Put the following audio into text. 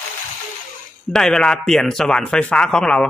ได้เวลาเปลี่ยนสว่านไฟฟ้าของเรา